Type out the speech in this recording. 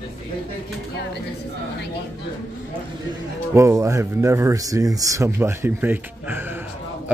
Whoa, I have never seen somebody make